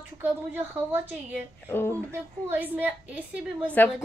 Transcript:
चुका, मुझे हवा चाहिए। देखो गाइस, मैं एसी भी बंद सब।